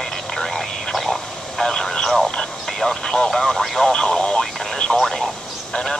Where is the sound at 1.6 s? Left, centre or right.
Centre.